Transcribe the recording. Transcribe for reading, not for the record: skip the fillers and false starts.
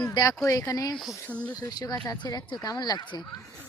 দেখো এখানে খুব সুন্দর সর্ষে গাছ আছে, দেখছো কেমন লাগছে?